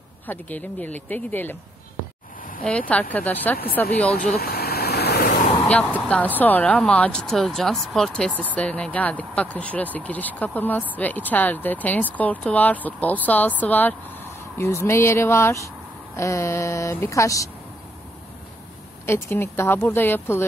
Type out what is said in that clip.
Hadi gelin birlikte gidelim. Evet arkadaşlar, kısa bir yolculuk yaptıktan sonra Macit Özcan spor tesislerine geldik. Bakın şurası giriş kapımız ve içeride tenis kortu var, futbol sahası var, yüzme yeri var. Birkaç etkinlik daha burada yapılıyor.